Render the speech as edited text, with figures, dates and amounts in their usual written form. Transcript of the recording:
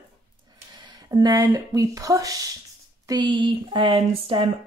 And then we push the stem